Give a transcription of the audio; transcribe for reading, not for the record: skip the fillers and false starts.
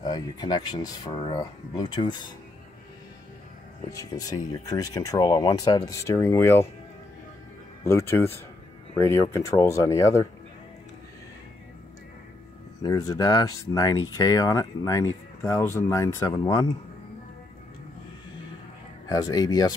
Your connections for Bluetooth, which you can see your cruise control on one side of the steering wheel, Bluetooth, radio controls on the other. There's the dash, 90K on it, 90,971. Has ABS